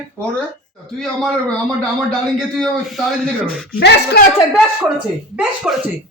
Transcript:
ওরে তুই আমার আমার আমার ডার্লিংকে তুই তাড়িয়ে দিলি কেন? বেশ করেছে, বেশ করেছে, বেশ করেছে।